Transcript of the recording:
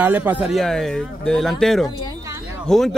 Le pasaría de delantero. Junto.